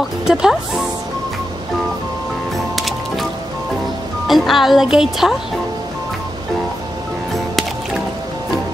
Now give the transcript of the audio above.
Octopus. An alligator.